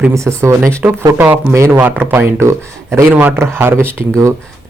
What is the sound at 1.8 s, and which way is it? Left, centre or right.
Speech, right.